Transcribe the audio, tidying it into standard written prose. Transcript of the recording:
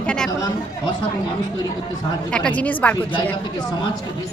এখানে এখন অসাধু মানুষ তৈরি করতে সাহায্য করে। একটা জিনিস বার করছে। সেই জায়গা থেকে সমাজকে।